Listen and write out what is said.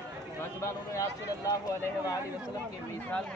पांचवान उन्होंने आप सल्लल्लाहु अलैहि वसल्लम के विसाल।